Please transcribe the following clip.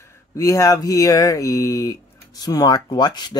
We have here a smartwatch.